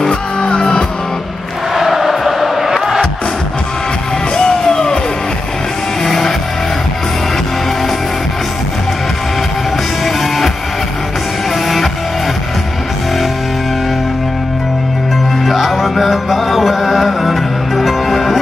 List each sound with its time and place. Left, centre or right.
0.1 s music: left
1.7 s chant: centre
4.4 s music: left
6.0 s music: centre
10.0 s music: centre
15.4 s music: centre